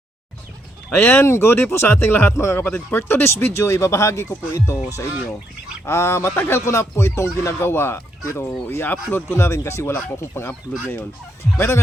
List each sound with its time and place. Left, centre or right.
0.9 s speech: left
2.3 s speech: left
6.7 s speech: left
8.2 s speech: left
8.7 s speech: left
11.5 s speech: left